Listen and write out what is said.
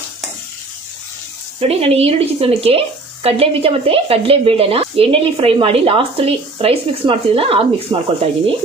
ನೋಡಿ, ನಾನು ಈರುಳ್ಳಿ ಚಿತ್ರಾನ್ನಕ್ಕೆ ಕಡಲೆ ಬೀಜ ಮತ್ತೆ ಕಡಲೆ ಬೇಳೆನ ಎಣ್ಣೆಲಿ ಫ್ರೈ ಮಾಡಿ ಲಾಸ್ಟಲ್ಲಿ ರೈಸ್ ಮಿಕ್ಸ್ ಮಾಡ್ತೀನಲ್ಲ, ಆಗ ಮಿಕ್ಸ್ ಮಾಡ್ಕೊಳ್ತಾ ಇದ್ದೀನಿ.